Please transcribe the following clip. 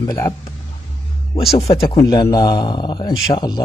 الملعب، وسوف تكون لنا إن شاء الله.